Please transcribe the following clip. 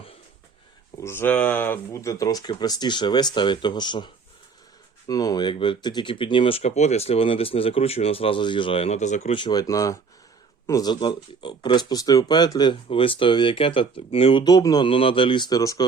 Вже буде трошки простіше виставити, того що, ну, якби ти тільки піднімеш капот, якщо вони десь не закручують, воно одразу з'їжджає. Треба закручувати на. Ну, приспустив петлі, виставив яке то неудобно, але треба лізти.